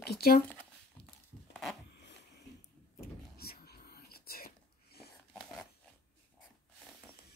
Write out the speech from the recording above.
있겠죠?